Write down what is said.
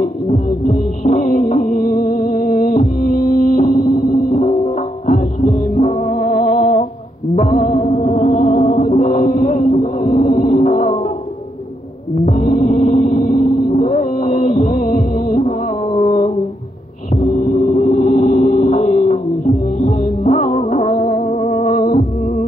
نکشی. اشک ما باده ما دیده ما شیشه ما.